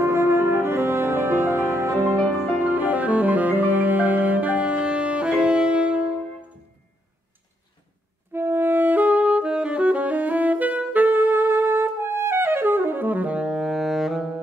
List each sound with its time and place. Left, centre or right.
0.0 s music: right
2.2 s music: left
2.6 s music: right
8.3 s saxophone: right; by 14.3 s centre